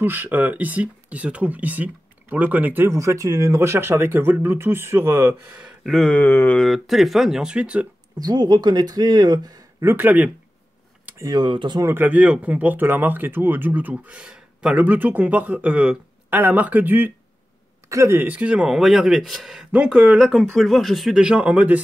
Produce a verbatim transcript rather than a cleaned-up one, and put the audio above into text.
Touche euh, ici, qui se trouve ici, pour le connecter. Vous faites une, une recherche avec votre Bluetooth sur euh, le téléphone et ensuite vous reconnaîtrez euh, le clavier. Et euh, de toute façon, le clavier euh, comporte la marque et tout euh, du Bluetooth. Enfin, le Bluetooth comporte euh, à la marque du clavier. Excusez-moi, on va y arriver. Donc euh, là, comme vous pouvez le voir, je suis déjà en mode essai.